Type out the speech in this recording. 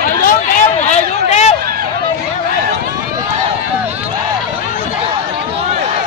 Ngồi xuống kéo, ngồi xuống kéo.